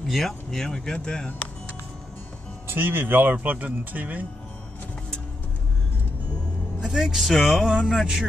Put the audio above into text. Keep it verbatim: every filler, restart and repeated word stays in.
Yeah, yeah, we got that. T V, have y'all ever plugged it in the T V? I think so. I'm not sure.